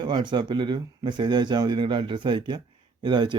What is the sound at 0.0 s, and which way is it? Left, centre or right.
Speech, right.